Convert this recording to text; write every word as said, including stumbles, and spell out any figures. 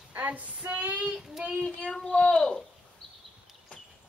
And C, medium walk.